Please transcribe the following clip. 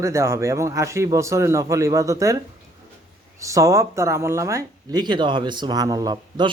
দেওয়া হবে এবং 80 বছরের নফল ইবাদতের সওয়াব তার আমলনামায় লিখে দেওয়া হবে। সুবহানাল্লাহ।